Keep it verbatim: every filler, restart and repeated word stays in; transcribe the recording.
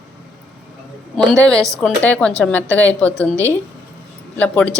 ముందే వేసుకుంటే కొంచెం మెత్తగా అయిపోతుంది. ఇలా పొడి.